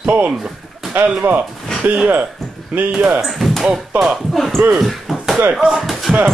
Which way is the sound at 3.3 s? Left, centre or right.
Centre.